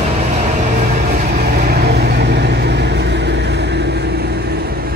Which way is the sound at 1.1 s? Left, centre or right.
Right.